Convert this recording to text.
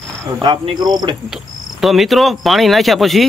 તાપ નહીં કરવો પડે. તો મિત્રો, પાણી નાખ્યા પછી.